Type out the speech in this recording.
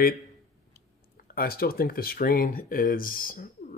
I still think the screen is